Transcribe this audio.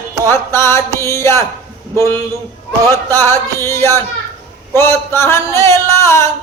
কথা দিয়া বন্ধু, কথা দিয়া কথা নেলা।